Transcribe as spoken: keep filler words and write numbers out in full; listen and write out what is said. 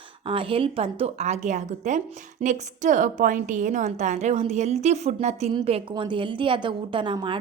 Help ಅಂತೂ ಆಗೇ ಆಗುತ್ತೆ. ನೆಕ್ಸ್ಟ್ ಪಾಯಿಂಟ್ ಏನು ಅಂತ ಅಂದರೆ, ಒಂದು ಹೆಲ್ದಿ ಫುಡ್ನ ತಿನ್ನಬೇಕು, ಒಂದು ಹೆಲ್ದಿಯಾದ ಊಟನ.